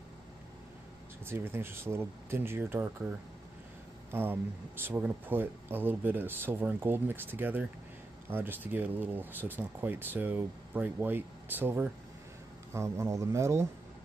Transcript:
So you can see everything's just a little dingier, darker. So we're going to put a little bit of silver and gold mixed together, just to give it a little, so it's not quite so bright white silver on all the metal.